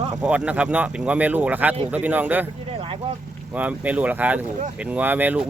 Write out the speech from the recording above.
ของพ่อออดนะครับเนาะเป็นงัวแม่ลูกราคาถูกเด้อพี่น้องเด้อ งัวแม่ลูกราคาถูกเป็นงัวแม่ลูก